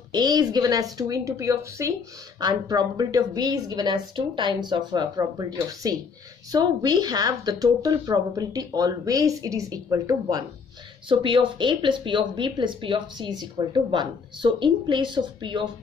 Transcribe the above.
A is given as 2 into P of C and probability of B is given as 2 times of probability of C. So we have the total probability always it is equal to 1. So P of A plus P of B plus P of C is equal to 1. So in place of P of